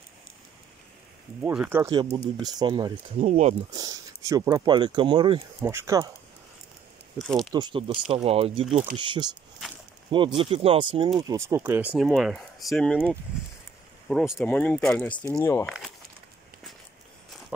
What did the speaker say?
Боже, как я буду без фонарика. Ну ладно. Все, пропали комары, мошка. Это вот то, что доставало. Дедок исчез. Ну вот за 15 минут, вот сколько я снимаю, 7 минут, просто моментально стемнело.